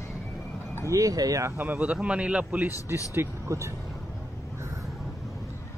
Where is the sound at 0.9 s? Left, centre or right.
Right.